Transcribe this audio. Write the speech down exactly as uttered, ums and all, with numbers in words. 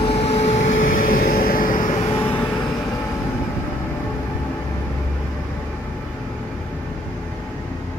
(no speech)